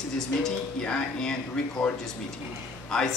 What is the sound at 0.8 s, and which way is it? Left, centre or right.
A man's voice, centre.